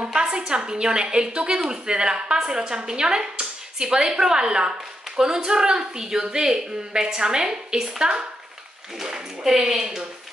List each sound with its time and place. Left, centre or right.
0.1 s speech: centre
9.4 s a woman's voice: centre